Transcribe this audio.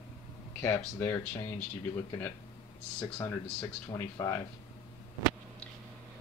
Caps there changed, you'd be looking at 600 to 625.